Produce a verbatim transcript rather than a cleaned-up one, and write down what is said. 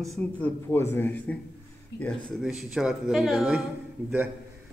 Nu sunt poze, știi? Ia să vedem și cealaltă de lângă noi. Da.